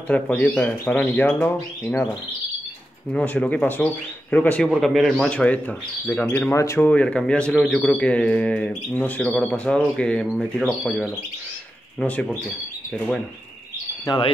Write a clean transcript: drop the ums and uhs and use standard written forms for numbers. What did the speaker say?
Tres polletes para anillarlos y nada. No sé lo que pasó. Creo que ha sido por cambiar el macho a esta. Le cambié el macho y al cambiárselo yo creo que no sé lo que habrá pasado, que me tiró los polluelos. No sé por qué, pero bueno. Nada,